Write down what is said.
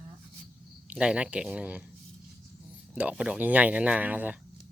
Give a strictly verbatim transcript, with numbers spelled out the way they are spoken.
ได้นะแกงหนึ่ง ดอกพอดอกใหญ่ๆหนาๆซะ